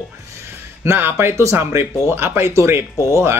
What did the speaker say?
Nah, apa itu saham repo? Apa itu repo?